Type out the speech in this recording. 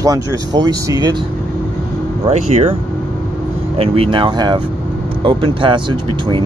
Plunger is fully seated right here, and we now have open passage between